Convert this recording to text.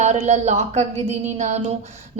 ಯಾರೆಲ್ಲ ಲಾಕ್ ಆಗಿದ್ದೀನಿ ನಾನು.